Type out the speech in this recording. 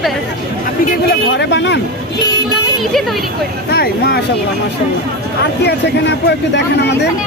আপনি কি এগুলো ঘরে বানান? জি, এগুলো আমি নিজে তৈরি করি। তাই? মাশাআল্লাহ মাশাআল্লাহ। আর কি আছে এখানে আপু, একটু দেখেন আমাদের।